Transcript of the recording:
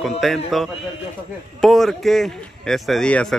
Contento porque este día es el